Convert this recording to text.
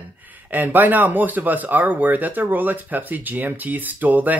And by now, most of us are aware that the Rolex Pepsi GMT stole the